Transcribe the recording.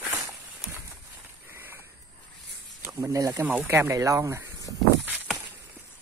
Còn bên đây là cái mẫu cam Đài Loan nè.